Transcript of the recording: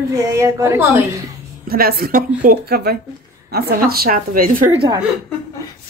Ver aí agora. Mãe. Parece uma boca, vai. Nossa, é muito chato, velho, de verdade.